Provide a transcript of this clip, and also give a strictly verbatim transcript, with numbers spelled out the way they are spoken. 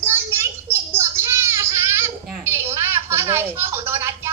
โดนัทเจ็ดบวกห้าครับ อ่ะ เก่งมากเพราะอะไรข้อของโดนัทย